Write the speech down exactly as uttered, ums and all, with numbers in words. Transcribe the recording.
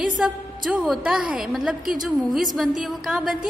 ये सब जो होता है, मतलब कि जो मूवीज बनती है वो कहाँ बनती है?